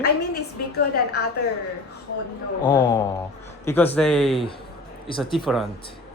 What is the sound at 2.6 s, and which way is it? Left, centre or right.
Speech, centre.